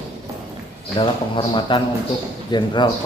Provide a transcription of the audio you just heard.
Adalah penghormatan untuk Jenderal.